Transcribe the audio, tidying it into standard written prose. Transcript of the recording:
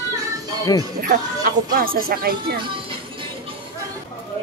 Ako pa, sasakay dyan.